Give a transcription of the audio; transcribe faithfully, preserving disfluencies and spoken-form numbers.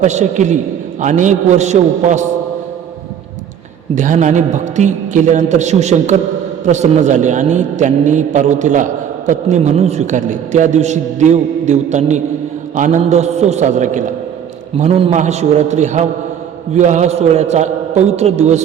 तपस्या केली. अनेक वर्ष उपास, ध्यान आणि भक्ती केल्यानंतर शिवशंकर प्रसन्न झाले आणि त्यांनी पार्वतीला पत्नी म्हणून स्वीकारले. त्या दिवशी देव देवतांनी आनंदोत्सव साजरा केला. म्हणून महाशिवरात्री हा विवाह सोहळ्याचा पवित्र दिवस.